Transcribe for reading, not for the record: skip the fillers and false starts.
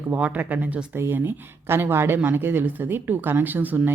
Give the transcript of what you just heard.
Water ఎక్కడి నుంచి వస్తాయి అని. కానీ వాడే మనకే తెలుస్తుంది. 2 కనెక్షన్స్ ఉన్నాయి.